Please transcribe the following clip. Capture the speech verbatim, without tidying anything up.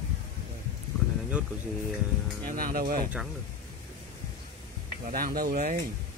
Con này nó nhốt kiểu gì Em đang đâu đây? Không trắng được. Và đang đâu đấy?